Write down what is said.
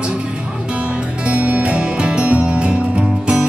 Again.